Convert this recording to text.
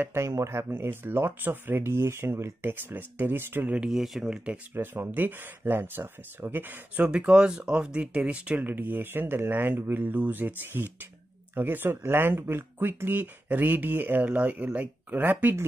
That time what happened is lots of radiation will take place, terrestrial radiation will take place from the land surface. Okay, so because of the terrestrial radiation, the land will lose its heat. Okay, so land will quickly radiate, like rapidly.